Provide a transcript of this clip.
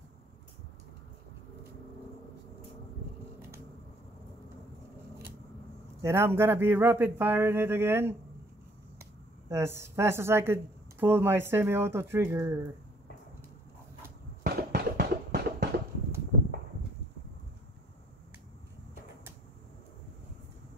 And I'm gonna be rapid firing it again as fast as I could pull my semi-auto trigger.